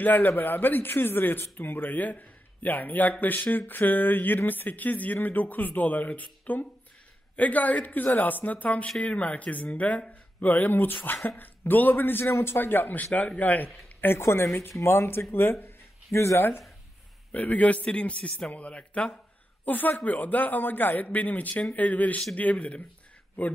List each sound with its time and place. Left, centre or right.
0.0 s a man's voice: left
14.0 s speech: left
14.7 s speech: left
16.1 s speech: left
16.3 s speech: left
17.3 s a man's voice: left
19.6 s a man's voice: left